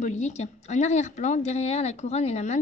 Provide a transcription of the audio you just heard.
Symbolique. En arrière-plan, derrière la couronne et la main.